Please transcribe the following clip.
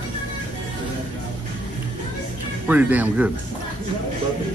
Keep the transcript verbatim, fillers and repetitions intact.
Pretty damn good.